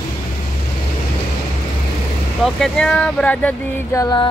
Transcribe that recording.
Loketnya berada di Jalan